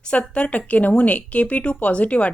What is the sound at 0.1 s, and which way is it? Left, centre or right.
Speech, left.